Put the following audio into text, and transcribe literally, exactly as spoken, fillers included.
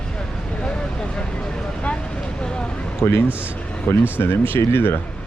Collins, Collins ne demiş? elli lira.